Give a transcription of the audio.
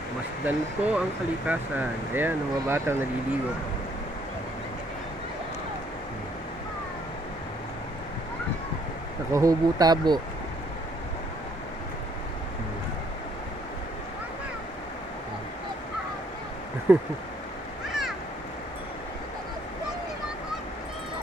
Masdan po ang kalikasan. Ayan, ang mga batang naliligo. Nakahubo-tabo.